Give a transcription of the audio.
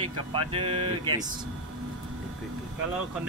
Kepada gas. Liquid. Kalau